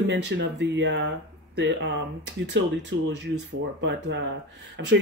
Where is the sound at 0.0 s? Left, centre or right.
Right.